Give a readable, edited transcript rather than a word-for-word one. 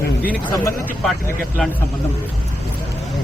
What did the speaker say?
దీనికి సంబంధించి పార్టీలకు ఎట్లాంటి సంబంధం లేదు.